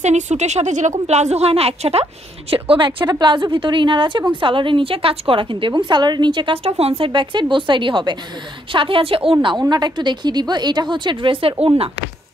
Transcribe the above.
স্যুটের সাথে যেরকম প্লাজো হয় না একছাটা, সেরকম একছাটা প্লাজো, ভিতরে ইনার আছে এবং সালোয়ারের নিচে কাজ করা কিন্তু, এবং সালোয়ারের নিচে কাজটা front side back side both সাইডই হবে। সাথে আছে ওড়না, ওড়নাটা একটু দেখিয়ে দিব। এটা হচ্ছে ড্রেসের ওড়না।